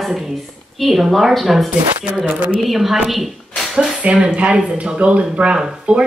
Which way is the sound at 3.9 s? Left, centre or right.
Right.